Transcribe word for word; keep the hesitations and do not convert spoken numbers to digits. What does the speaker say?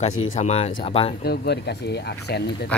Kasih sama apa? Itu gue dikasih aksen itu.